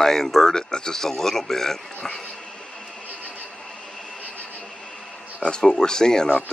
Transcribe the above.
I invert it just a little bit. That's what we're seeing up